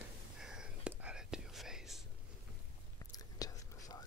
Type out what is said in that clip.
And add it to your face. And just massage.